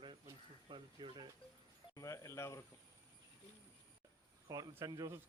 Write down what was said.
മുനിസിപ്പാലിറ്റിയുടെ എല്ലാവർക്കും saint Joseph.